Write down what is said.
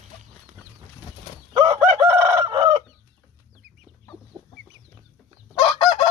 (no speech)